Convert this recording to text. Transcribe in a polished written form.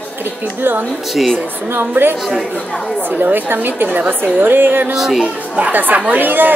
Crispy Blonde, Sí. es su nombre. Sí. Si lo ves también tiene la base de orégano, Sí. mostaza molida.